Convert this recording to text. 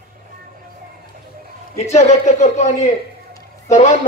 इच्छा व्यक्त करतो आणि सर्वांना.